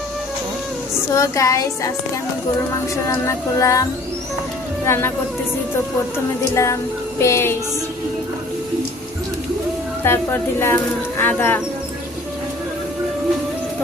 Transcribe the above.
So guys, আজকে আমি গরুর মাংস রান্না করলাম, রান্না করতেছি। তো প্রথমে দিলাম পেঁয়াজ, তারপর দিলাম আদা।